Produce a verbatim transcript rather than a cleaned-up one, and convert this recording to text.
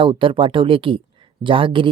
उत्तर पाठवले की जहागिरीचा.